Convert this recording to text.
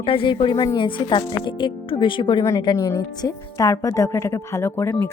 ওটা যেই পরিমাণ নিয়েছি তার থেকে একটু বেশি পরিমাণ এটা নিয়ে নিচ্ছি। তারপর দেখো এটাকে ভালো করে মিক্স।